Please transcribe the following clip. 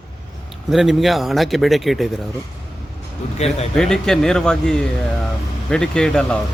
ಅಂದರೆ ನಿಮಗೆ ಹಣಕ್ಕೆ ಬೇಡಿಕೆ ಇಟ್ಟಿದ್ದೀರಾ ಅವರು? ಬೇಡಿಕೆ ನೇರವಾಗಿ ಬೇಡಿಕೆ ಇಡಲ್ಲ ಅವರು.